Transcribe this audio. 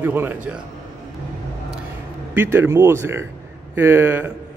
De Rolândia. Peter Moser.